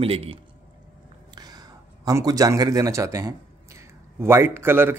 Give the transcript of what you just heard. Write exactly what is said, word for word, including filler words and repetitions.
मिलेगी। हम कुछ जानकारी देना चाहते हैं। White colour.